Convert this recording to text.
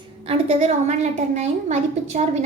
அடுத்தது Roman letter 9, மதிப்புச்சார் வினா.